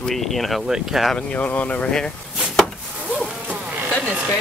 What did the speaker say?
Sweet, lit cabin going on over here. Ooh, goodness gracious.